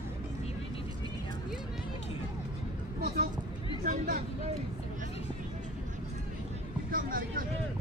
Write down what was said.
Come on, Toe. Keep training back. Keep coming, Maddie. Good.